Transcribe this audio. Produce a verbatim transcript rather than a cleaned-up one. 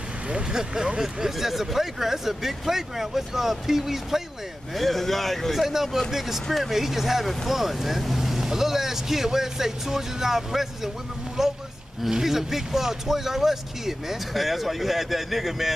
You know? It's just a playground. It's a big playground. What's uh, Pee Wee's Playland, man? Yeah, exactly. This ain't nothing but a big experiment. He just having fun, man. A little ass kid, where it say children are oppressors and women rule over us. Mm-hmm. He's a big uh, Toys R Us kid, man. Hey, that's why you had that nigga, man.